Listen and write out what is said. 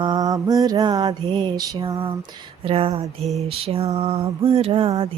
Radhe Shyam Radhe Shyam Radhe.